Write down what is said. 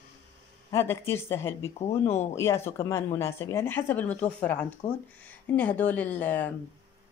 هذا كتير سهل بيكون وقياسه كمان مناسب، يعني حسب المتوفر عندكم. هن هدول.